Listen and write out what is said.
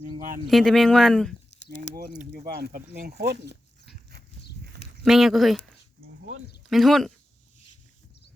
แมงวัน เห็นแต่แมงวัน แมงวนอยู่บ้านผัดแมงฮุ่น แมงหยังก็เคย แมงฮุ่น แมงหุ่น